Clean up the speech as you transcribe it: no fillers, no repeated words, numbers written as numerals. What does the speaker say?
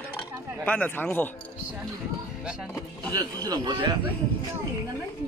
搬到掺和。